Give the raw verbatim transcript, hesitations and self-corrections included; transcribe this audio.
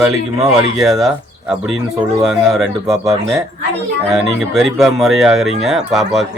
வலிக்குமா வலிக்காதா அப்படின்னு சொல்லுவாங்க ரெண்டு பாப்பாவுமே. நீங்கள் பெரியப்பா முறையாகிறீங்க பாப்பாவுக்கு.